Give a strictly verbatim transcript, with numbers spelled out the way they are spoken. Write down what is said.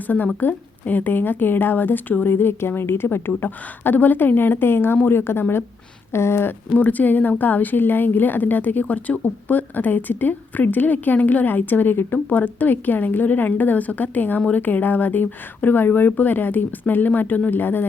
നമുക്ക് തേങ്ങ കേടാവാതെ സ്റ്റോർ ചെയ്ത് വെക്കാൻ വേണ്ടിയിട്ട് പറ്റും കേട്ടോ. അതുപോലെ തന്നെയാണ് തേങ്ങാമുറിയൊക്കെ നമ്മൾ മുറിച്ച് കഴിഞ്ഞാൽ നമുക്ക് ആവശ്യമില്ല എങ്കിൽ അതിന്റെ അകത്തേക്ക് കുറച്ച് ഉപ്പ് തേച്ചിട്ട് ഫ്രിഡ്ജിൽ വെക്കുകയാണെങ്കിൽ ഒരാഴ്ച വരെ കിട്ടും. പുറത്ത് വെക്കുകയാണെങ്കിൽ ഒരു രണ്ട് ദിവസമൊക്കെ തേങ്ങാമുറി കേടാവാതെയും ഒരു വഴുവഴുപ്പ് വരാതെയും സ്മെല്ല് മാറ്റമൊന്നും ഇല്ലാതെ.